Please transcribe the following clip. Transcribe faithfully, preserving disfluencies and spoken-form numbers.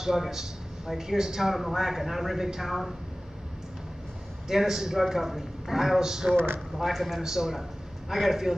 Druggist. Like here's the town of Malacca, not a very big town. Dennison Drug Company, Niles Store, Malacca, Minnesota. I got a feeling.